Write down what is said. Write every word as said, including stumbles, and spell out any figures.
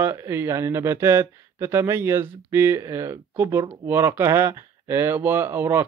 يعني نباتات تتميز بكبر ورقها وأوراق.